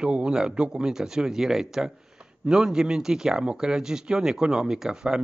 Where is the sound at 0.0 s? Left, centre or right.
Centre.